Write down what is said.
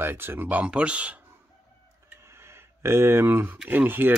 Lights and bumpers. In here